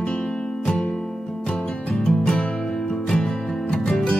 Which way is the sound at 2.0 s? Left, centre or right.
Left.